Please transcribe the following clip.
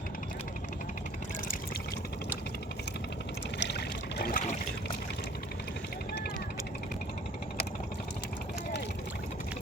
Repeat.